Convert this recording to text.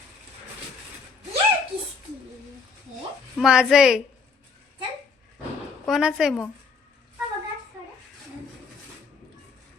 ये किसके लिए है? माझं आहे. चल. कोणाचं आहे मग? बघा थोडं.